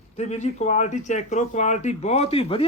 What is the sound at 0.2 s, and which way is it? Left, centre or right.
Speech, left.